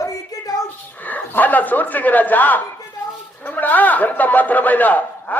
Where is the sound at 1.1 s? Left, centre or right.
Left.